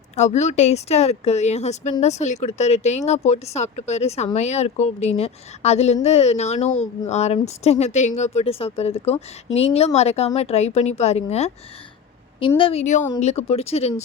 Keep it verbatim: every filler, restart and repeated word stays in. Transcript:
அவ்வளோ டேஸ்ட்டாக இருக்குது. என் ஹஸ்பண்ட் தான் சொல்லி கொடுத்தாரு, தேங்காய் போட்டு சாப்பிட்டு பாரு செம்மையாக இருக்கும் அப்படின்னு. அதுலேருந்து நானும் ஆரம்பிச்சிட்டேங்க தேங்காய் போட்டு சாப்பிட்றதுக்கும். நீங்களும் மறக்காமல் ட்ரை பண்ணி பாருங்கள். இந்த வீடியோ உங்களுக்கு பிடிச்சிருந்துச்சி.